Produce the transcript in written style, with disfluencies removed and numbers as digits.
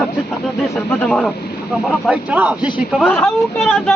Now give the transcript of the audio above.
સરપંચ, અમારો બાઈક ચલાવશે શી ખબર? આવું કરે છે.